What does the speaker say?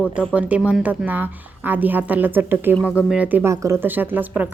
होतं. पण ते म्हणतात ना, आधी हाताला चटके मग मिळते भाकर, तशातलाच प्रकार.